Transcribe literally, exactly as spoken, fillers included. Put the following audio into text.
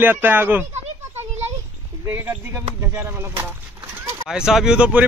लेते हैं आगो। कभी पता नहीं लगी। देखिए गद्दी का भी धचारा बना पड़ा। भाई साहब, यूं तो पूरी।